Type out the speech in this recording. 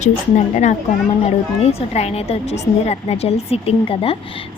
చూసిందంటే నాకు కొనమని అడుగుతుంది. సో ట్రైన్ అయితే వచ్చేసింది, రత్నాచల్ సిట్టింగ్ కదా.